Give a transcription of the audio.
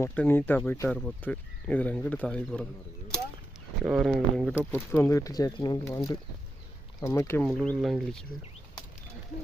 மட்டும் நீட்டாக போயிட்டார் பொத்து. இதில் எங்கிட்டு தாவி போகிறது பாருங்க. இதில் எங்கிட்ட பொத்து வந்துக்கிட்டு கேட்கணுன்ட்டு வாண்டு நமக்கே முள்ளுகள்லாம் கிழிக்குது.